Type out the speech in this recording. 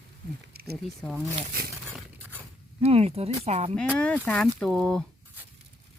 ตัวที่สองแหละ ตัวที่สาม เออสามตัว